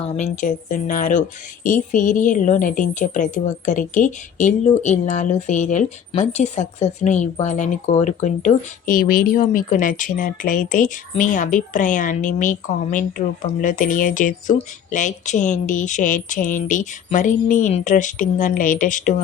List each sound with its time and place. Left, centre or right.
0.0 s a woman's voice: left